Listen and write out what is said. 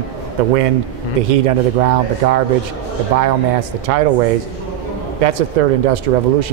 The wind, the heat under the ground, the garbage, the biomass, the tidal waves. That's a third industrial revolution.